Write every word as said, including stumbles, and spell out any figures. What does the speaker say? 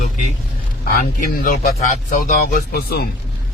की आणखीन जवळपास आज चौदा ऑगस्ट पासून.